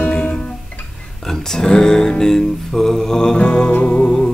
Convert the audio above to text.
I'm turning for home.